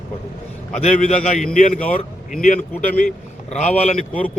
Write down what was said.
అదేవిధంగా ఇండియన్ కూటమి రావాలని.